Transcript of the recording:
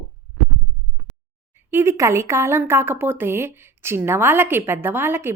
ఇది కలికాలం కాకపోతే చిన్నవాళ్ళకి పెద్దవాళ్ళకి.